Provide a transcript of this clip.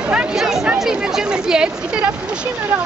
Tak czy inaczej będziemy biec i teraz musimy robić.